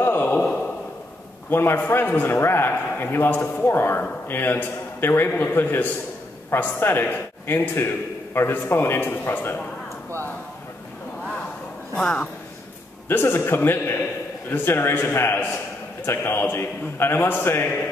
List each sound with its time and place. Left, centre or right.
0.0 s a sound: left
1.5 s a man's voice: left
11.9 s speech: centre
13.1 s a man's voice: left